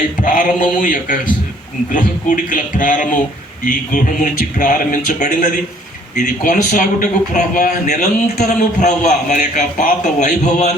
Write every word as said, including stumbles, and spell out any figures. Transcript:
ఈ ప్రారంభము, ఈ యొక్క గృహ కూడికల ప్రారంభం ఈ గృహం నుంచి ప్రారంభించబడినది. ఇది కొనసాగుటకు ప్రభా, నిరంతరము ప్రభా, మరి యొక్క పాత వైభవాన్ని.